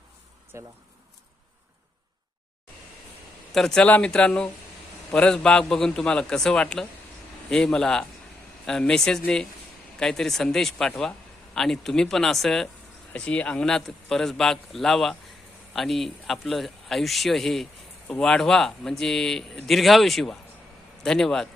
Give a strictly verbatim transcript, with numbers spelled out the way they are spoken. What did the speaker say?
चला तर चला मित्रांनो, परसबाग बघून तुम्हाला कसं वाटलं हे मला अ, मेसेजने काहीतरी संदेश पाठवा आणि तुम्ही पण असं अशी अंगणात परसबाग लावा आणि आपलं आयुष्य हे वाढवा, म्हणजे दीर्घायुषी व्हा. धन्यवाद.